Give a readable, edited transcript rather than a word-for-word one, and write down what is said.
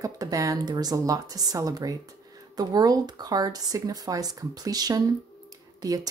Up the band, there is a lot to celebrate. The World card signifies completion, the